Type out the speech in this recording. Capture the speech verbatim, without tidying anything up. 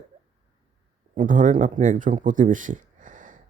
ধরেন আপনি একজন প্রতিবেশী।